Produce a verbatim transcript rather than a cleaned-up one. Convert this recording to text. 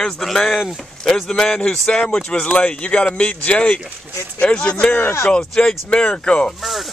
There's the man. There's the man whose sandwich was late. You got to meet Jake. There's your miracle. Jake's miracle.